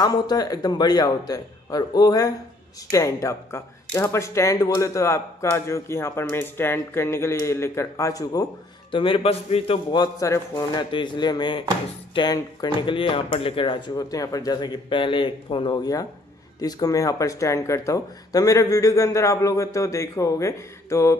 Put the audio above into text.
काम होता है एकदम बढ़िया होता है, और वो है स्टैंड आपका। यहाँ पर स्टैंड बोले तो आपका जो कि यहाँ पर मैं स्टैंड करने के लिए लेकर आ चुका हूँ। तो मेरे पास भी तो बहुत सारे फ़ोन है, तो इसलिए मैं स्टैंड करने के लिए यहाँ पर लेकर आ चुका हूँ। तो यहाँ पर जैसा कि पहले एक फ़ोन हो गया, तो इसको मैं यहाँ पर स्टैंड करता हूँ। तो मेरे वीडियो के अंदर आप लोग तो देखोगे तो।